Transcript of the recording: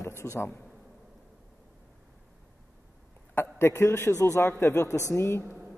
Zusammen. Der Kirche, so sagt er, wird es nie